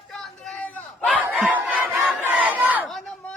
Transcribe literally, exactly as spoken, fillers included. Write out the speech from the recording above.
चांद रहेगा।